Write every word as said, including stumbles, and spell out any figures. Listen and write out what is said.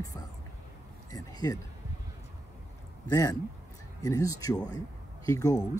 Found and hid. Then, in his joy, he goes.